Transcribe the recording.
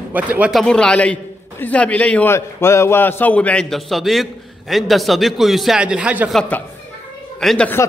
وتمر عليه، اذهب إليه وصوب عنده. الصديق عند صديقه يساعد الحاجة، خطأ. عندك خطأ.